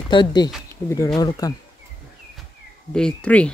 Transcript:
Third day ebidoro ọrụ Kano. Day 3.